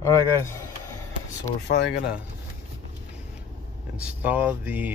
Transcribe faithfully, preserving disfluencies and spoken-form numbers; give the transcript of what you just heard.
All right, guys, so we're finally gonna install the